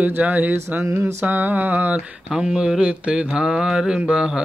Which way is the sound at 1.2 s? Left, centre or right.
Right.